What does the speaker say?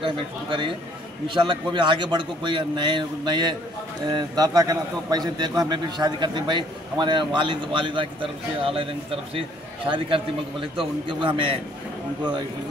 हमें शुरू करेंगे इंशाअल्लाह। कोई भी आगे बढ़ को कोई नए नए दाता करना तो पैसे देखो, हमें भी शादी करती भाई, हमारे वालिदा की तरफ से, आला की तरफ से शादी करती बोले तो उनके भी हमें उनको।